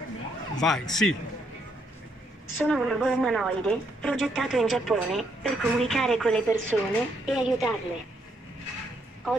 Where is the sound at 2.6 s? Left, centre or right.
Centre.